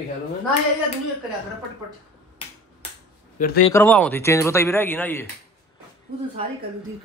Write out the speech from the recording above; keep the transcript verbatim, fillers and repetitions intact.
ख्याल में। ना ये ये दुनिया करया कर पट पट। फिर तो ये करवाओ थी चेंज बताई भी रहेगी ना ये। वो तो सारी कर दी।